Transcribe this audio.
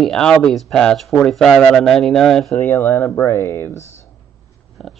Albies patch, 45 out of 99 for the Atlanta Braves. That